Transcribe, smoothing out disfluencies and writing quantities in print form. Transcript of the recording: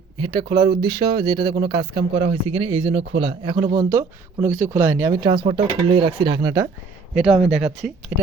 হেডটা খোলার উদ্দেশ্য যে এটাতে কোনো কাজকাম করা হয়েছে কিনা এই জন্য খোলা, এখনও পর্যন্ত কোনো কিছু খোলা হয়নি। আমি ট্রান্সফরমারটাও খুলে রাখছি, ঢাকনাটা, এটাও আমি দেখাচ্ছি। এটা।